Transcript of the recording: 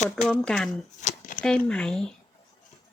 พจน์ร่วมกัน ได้ไหม